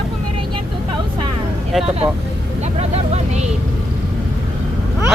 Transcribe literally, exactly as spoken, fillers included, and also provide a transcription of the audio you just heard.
Pomeranian two thousand. Ito po. Labrador one eight.